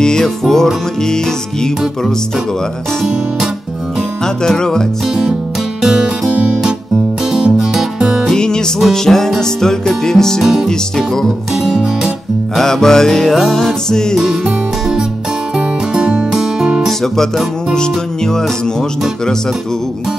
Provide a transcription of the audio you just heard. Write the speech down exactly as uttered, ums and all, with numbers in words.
Формы и изгибы просто глаз не оторвать. И не случайно столько песен и стихов об авиации. Все потому, что невозможно красоту.